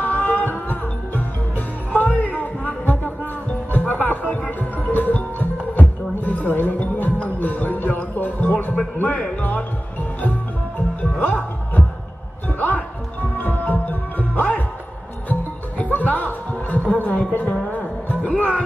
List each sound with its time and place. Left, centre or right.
0.0 s music: left
11.0 s music: left
15.8 s music: left